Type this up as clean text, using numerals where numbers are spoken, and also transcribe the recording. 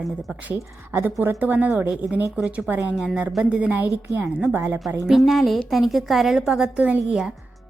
പക്ഷേ അത് പുറത്തു വന്നതോടെ ഇതിനെക്കുറിച്ച് പറയാൻ ഞാൻ നിർബന്ധിതനായിരിക്കുകയാണെന്ന് ബാല പറയുന്നു. പിന്നാലെ തനിക്ക് കരൾ പകർത്തു നൽകിയ